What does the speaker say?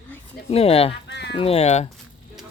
เหนื่อยเหนื่อยเหรอ?